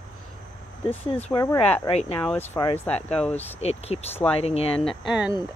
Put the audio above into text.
This is where we're at right now as far as that goes. It keeps sliding in, and